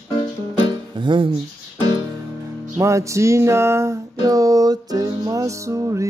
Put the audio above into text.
Majina yote mazuri.